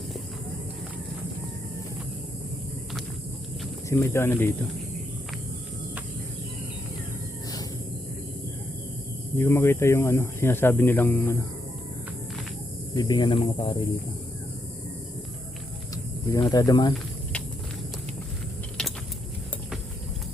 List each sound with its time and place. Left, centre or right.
3.8 s speech: centre
9.4 s speech: centre
12.9 s speech: centre
16.3 s speech: centre